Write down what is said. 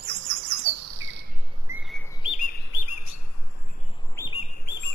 (no speech)